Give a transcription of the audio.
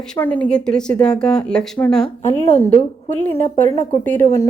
ಲಕ್ಷ್ಮಣನಿಗೆ ತಿಳಿಸಿದಾಗ ಲಕ್ಷ್ಮಣ ಅಲ್ಲೊಂದು ಹುಲ್ಲಿನ ಪರ್ಣಕುಟೀರವನ್ನು.